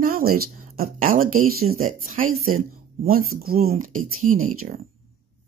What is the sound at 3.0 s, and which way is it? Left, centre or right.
Speech, right.